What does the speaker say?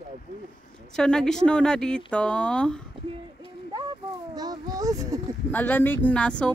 So, nag-snow na dito. Here in Davos. Davos. Malamig na. So,